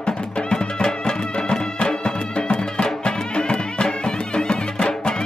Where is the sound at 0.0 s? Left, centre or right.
Left.